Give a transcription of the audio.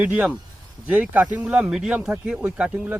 Medium, যেই কাটিংগুলো medium থাকে ওই কাটিংগুলো।